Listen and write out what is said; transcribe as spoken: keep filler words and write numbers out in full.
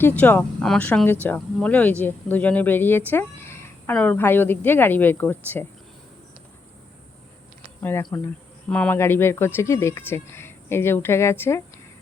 কি চ আমার সঙ্গে চ বলে ওই যে দুজনে বেরিয়েছে, আর ওর ভাই ওদিক দিয়ে গাড়ি বের করছে। ওই দেখো না, মামা গাড়ি বের করছে কি দেখছে, এই যে উঠে গেছে।